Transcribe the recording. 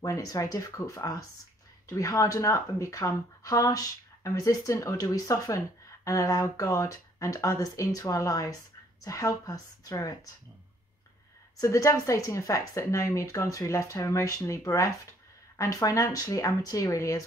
when it's very difficult for us? Do we harden up and become harsh and resistant, or do we soften and allow God and others into our lives to help us through it? So the devastating effects that Naomi had gone through left her emotionally bereft and financially and materially as